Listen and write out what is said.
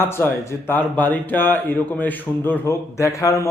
চায় যে তার বাড়িটা এরকমের সুন্দর হোক, দেখার।